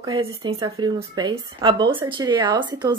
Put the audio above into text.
Resistência a frio nos pés. A bolsa eu tirei a alça e tô